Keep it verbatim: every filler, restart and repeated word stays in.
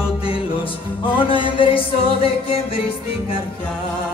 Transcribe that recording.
Τέλος, ο Νοέμβρης, ο Δεκέμβρης στην καρδιά.